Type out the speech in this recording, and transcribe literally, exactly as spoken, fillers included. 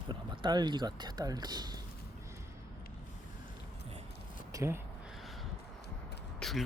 이건 아마 딸기 같아요. 딸기. 네, 이렇게 줄.